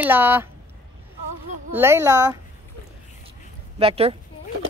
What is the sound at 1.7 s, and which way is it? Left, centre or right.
Speech, centre.